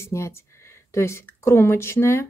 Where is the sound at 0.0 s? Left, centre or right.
Left.